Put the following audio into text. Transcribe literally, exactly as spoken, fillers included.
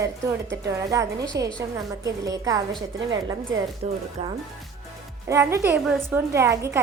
ചേർത്ത് കൊടുത്തിട്ടുള്ളത്. അതിനുശേഷം നമുക്കിതിലേക്ക് ആവശ്യത്തിന് വെള്ളം ചേർത്ത് കൊടുക്കാം. രണ്ട് ടേബിൾ സ്പൂൺ റാഗി.